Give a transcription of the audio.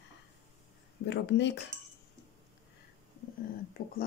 Виробник поклав.